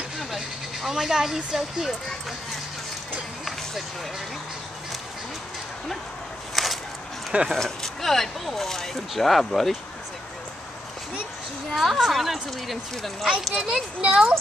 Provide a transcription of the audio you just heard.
Come on, buddy. Oh my god, he's so cute. Good boy, over here. Come on. Good boy. Good job, buddy. He's like, really? Good job. I'm trying not to lead him through the mud. I didn't know.